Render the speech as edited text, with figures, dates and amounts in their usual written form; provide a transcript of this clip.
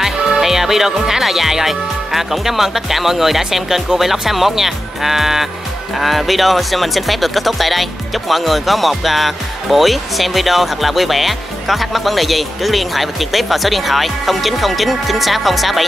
Thì video cũng khá là dài rồi. Cũng cảm ơn tất cả mọi người đã xem kênh của Vlog 61 nha. Video mình xin phép được kết thúc tại đây. Chúc mọi người có một buổi xem video thật là vui vẻ. Có thắc mắc vấn đề gì cứ liên hệ trực tiếp vào số điện thoại 0909 960672.